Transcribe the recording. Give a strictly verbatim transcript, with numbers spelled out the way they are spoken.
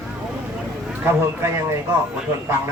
ครับผมก็ยังไงก็อดทนฟังนะ